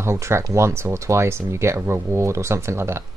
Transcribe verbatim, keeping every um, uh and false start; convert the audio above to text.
Whole track once or twice and you get a reward or something like that.